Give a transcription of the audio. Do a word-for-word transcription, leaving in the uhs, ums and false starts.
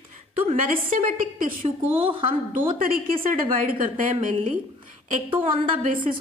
तो meristematic tissue को हम दो तरीके से डिवाइड करते हैं मेनली। एक तो on the basis.